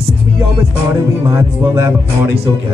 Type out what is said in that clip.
Since we all been started, we might as well have a party, so get.